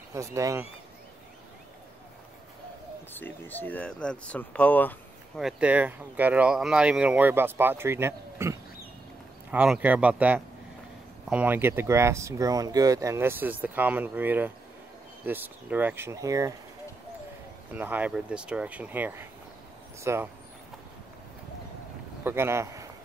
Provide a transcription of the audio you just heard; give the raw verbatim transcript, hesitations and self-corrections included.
This dang, let's see if you see that. That's some P O A right there. I've got it all. I'm not even gonna worry about spot treating it. I don't care about that. I wanna get the grass growing good, and this is the common Bermuda this direction here, and the hybrid this direction here. So we're gonna